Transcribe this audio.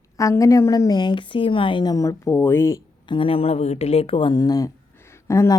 അങ്ങനെ നമ്മളെ മാക്സിയുമായി നമ്മൾ പോയി. അങ്ങനെ നമ്മളെ വീട്ടിലേക്ക് വന്ന് അങ്ങനെ.